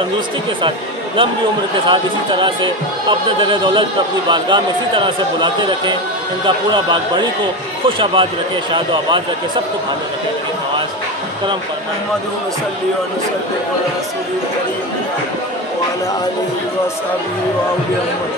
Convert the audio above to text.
तंदुरुस्ती के साथ, लंबी उम्र के साथ इसी तरह से अपने दर दौलत पर अपनी बारगाह में इसी तरह से बुलाते रखें। इनका पूरा बागबड़ी को खुश आबाद रखे, शाद आबाद रखे, सबको भाले रखे। गरीब नवाज करम फरमाए। नहमदुहु नुसल्ली व नुसल्लिमु अला रसूलिल करीम व अला आलिहि व अस्हाबिहि व औलिया।